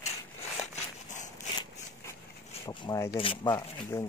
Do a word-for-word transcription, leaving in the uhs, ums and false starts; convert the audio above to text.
ពុកម៉ែយើងលំបាកយើង។